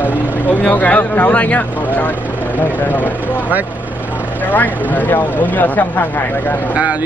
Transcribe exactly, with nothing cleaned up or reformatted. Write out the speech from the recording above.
Ôm nhau cái. Cảm ơn anh nhá. Chào anh. Chào anh. Chào, xem hàng ngày. À.